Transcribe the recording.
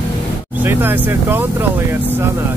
Šitais ir kontrolieris sanāk.